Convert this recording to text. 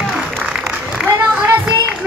Bueno, ahora sí.